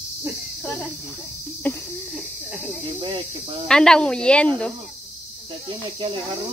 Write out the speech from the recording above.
Andan huyendo. Se tiene que alejar.